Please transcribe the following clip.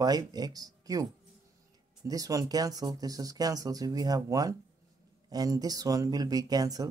5x cube. This one cancelled, this is cancelled, so we have 1, and this one will be cancelled.